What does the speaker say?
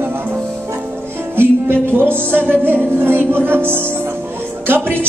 Impetuosa, rebelde y voraz, caprichosa.